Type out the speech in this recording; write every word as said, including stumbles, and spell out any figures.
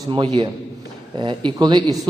моє. І коли Ісус